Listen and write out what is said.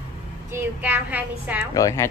Chiều cao 26. Rồi.